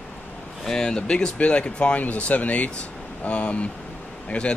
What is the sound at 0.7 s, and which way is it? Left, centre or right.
Speech, centre.